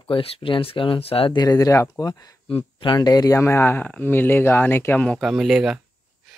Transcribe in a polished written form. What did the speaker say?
आपको एक्सपीरियंस के अनुसार धीरे धीरे आपको फ्रंट एरिया में मिलेगा, आने का मौका मिलेगा।